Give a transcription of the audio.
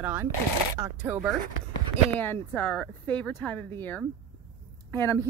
On because it's October and it's our favorite time of the year. And I'm